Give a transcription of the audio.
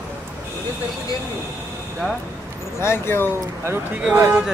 Thank you. अरे ठीक है भाई।